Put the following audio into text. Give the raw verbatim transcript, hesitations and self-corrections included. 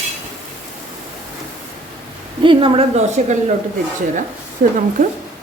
ഇനി നമ്മുടെ ദോശക്കല്ലിലോട്ട് തിരിച്ചു തരാം. ഇത് നമുക്ക്.